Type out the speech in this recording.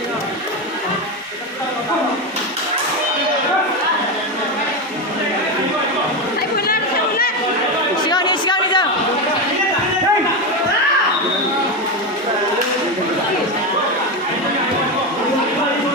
सिगांनि सिगांनि जों।